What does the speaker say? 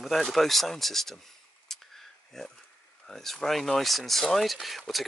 Without the Bose sound system. Yeah, and it's very nice inside. We'll take